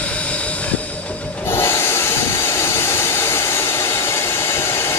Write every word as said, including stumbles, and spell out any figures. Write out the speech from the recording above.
(no speech)